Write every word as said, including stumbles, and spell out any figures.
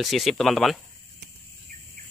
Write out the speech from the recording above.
Sisip teman-teman.